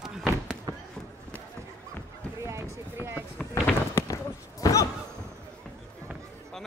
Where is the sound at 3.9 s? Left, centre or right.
Left.